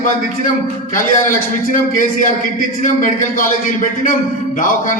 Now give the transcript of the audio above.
బంద్ ఇచ్చినాం, కళ్యాణ లక్ష్మి ఇచ్చినాం, కేసీఆర్ కిట్ ఇచ్చినాం, మెడికల్ కాలేజీలు పెట్టినాం, దవాఖాన.